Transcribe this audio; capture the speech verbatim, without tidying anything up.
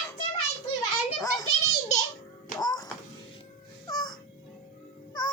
আচ্ছা ভাই, তুই পেরেই দে।